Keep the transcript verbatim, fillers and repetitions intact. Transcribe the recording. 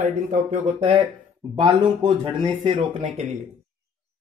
Iodine का उपयोग होता है बालों को झड़ने से रोकने के लिए।